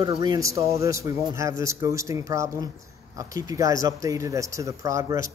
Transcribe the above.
To reinstall this, we won't have this ghosting problem. I'll keep you guys updated as to the progress.